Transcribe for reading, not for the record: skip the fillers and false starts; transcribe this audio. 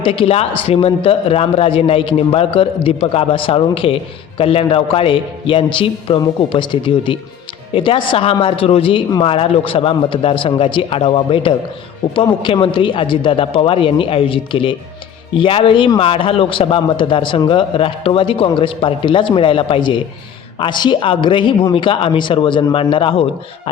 बैठकीला श्रीमंत रामराजे नाईक निंबाळकर, दीपक आबा साळुंखे, कल्याणराव काळे यांची प्रमुख उपस्थिती होती. येत्या 6 मार्च रोजी माढा लोकसभा मतदारसंघाची आढावा बैठक उपमुख्यमंत्री अजितदादा पवार यांनी आयोजित केले. यावेळी माढा लोकसभा मतदारसंघ राष्ट्रवादी काँग्रेस पार्टीलाच मिळायला पाहिजे अशी आग्रही भूमिका आम्ही सर्वजण मांडणार आहोत.